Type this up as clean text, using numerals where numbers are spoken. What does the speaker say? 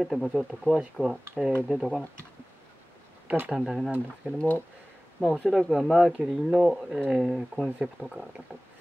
べてもちょっと詳しくは、出てこなかったんであれなんですけども、まあ、おそらくはマーキュリーの、コンセプトカーだと。